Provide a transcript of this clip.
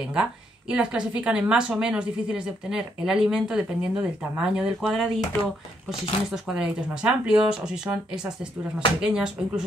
Tenga. Y las clasifican en más o menos difíciles de obtener el alimento dependiendo del tamaño del cuadradito, pues si son estos cuadraditos más amplios o si son esas texturas más pequeñas o incluso.